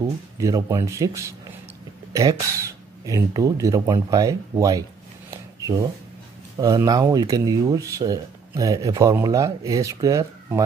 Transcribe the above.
0.6 x into 0.5 y. So now you can use a formula a square.